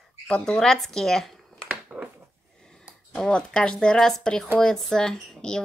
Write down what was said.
По-дурацки. Вот, каждый раз приходится его.